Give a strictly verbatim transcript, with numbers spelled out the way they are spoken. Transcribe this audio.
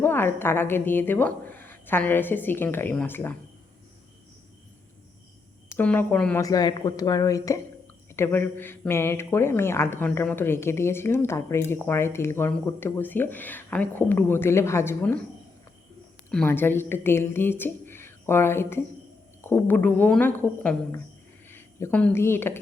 আর তার আগে দিয়ে দেবো সানরাইজের চিকেন কারি মশলা। তোমরা গরম মশলা অ্যাড করতে পারো এতে। এটা এবার ম্যারিনেট করে আমি আধ ঘন্টার মতো রেখে দিয়েছিলাম। তারপরে এই যে কড়াই তেল গরম করতে বসিয়ে, আমি খুব ডুবো তেলে ভাজবো না, মাঝারি একটা তেল দিয়েছি কড়াইতে, খুব ডুবোও না খুব কমও না, এরকম দিয়ে এটাকে।